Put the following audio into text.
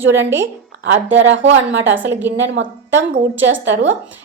చూడండి, అద్దరహో అనమాట. అసలు గిన్నెని మొత్తం ఊడ్చేస్తారు.